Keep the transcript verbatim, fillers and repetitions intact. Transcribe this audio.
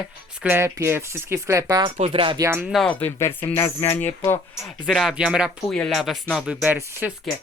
W sklepie, w wszystkich sklepach pozdrawiam, nowym wersem na zmianie pozdrawiam, rapuję dla was nowy wers, wszystkie.